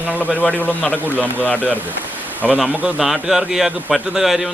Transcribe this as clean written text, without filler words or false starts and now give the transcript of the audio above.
അങ്ങനെയുള്ള പരിപാടികളൊന്നും നടക്കില്ല നമുക്ക് നാട്ടുകാർക്ക്. അപ്പോൾ നമുക്ക് നാട്ടുകാർക്ക് ഇയാൾക്ക് പറ്റുന്ന കാര്യം.